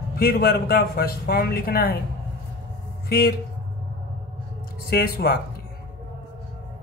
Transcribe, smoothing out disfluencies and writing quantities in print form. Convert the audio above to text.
फिर वर्ब का first form लिखना है, फिर शेष वाक्य।